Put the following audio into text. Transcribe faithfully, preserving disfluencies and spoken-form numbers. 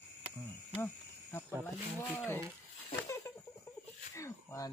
Hmm. Nah, dapat lagi, Dapat lagi, boy. cok.